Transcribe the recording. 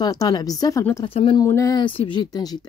طالع بزاف البنات، راه ثمن مناسب جدا جدا.